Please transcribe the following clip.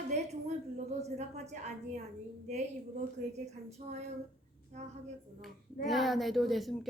내 종을 불러도 대답하지 아니하니 내 입으로 그에게 간청하여야 하겠구나. 내 아내도 내 숨결.